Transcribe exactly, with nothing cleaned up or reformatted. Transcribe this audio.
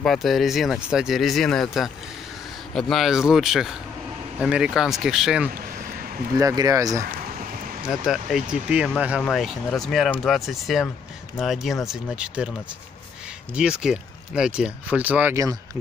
Горбатая резина. Кстати, резина — это одна из лучших американских шин для грязи. Это A T P Mega Mayhem размером двадцать семь на одиннадцать на четырнадцать. Диски эти Volkswagen.